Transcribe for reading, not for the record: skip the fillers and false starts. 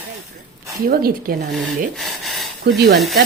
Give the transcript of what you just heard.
ಇವಾಗ ಇದಕ್ಕೆ ನಾನಿಲ್ಲಿ ಕುದಿಯುವಂಥ.